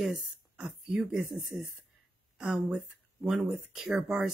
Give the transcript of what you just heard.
Just a few businesses, with one with Karatbars.